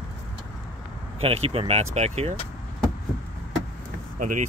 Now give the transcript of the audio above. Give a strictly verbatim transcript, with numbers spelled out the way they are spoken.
Kind of keep our mats back here. Underneath.